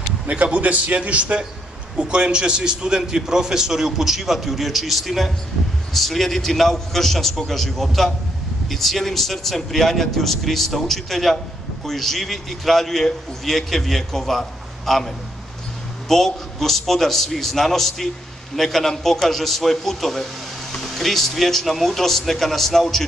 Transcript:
Neka bude sjedište u kojem će se i studenti i profesori upućivati u riječ istine, slijediti nauk kršćanskoga života i cijelim srcem prianjati uz Krista učitelja koji živi i kraljuje u vijeke vjekova. Amen. Bog, gospodar svih znanosti, neka nam pokaže svoje putove. Krist, vječna mudrost, neka nas nauči.